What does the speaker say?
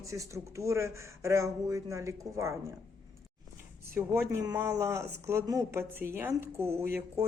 Ці структури реагують на лікування. Сьогодні мала складну пацієнтку, у якої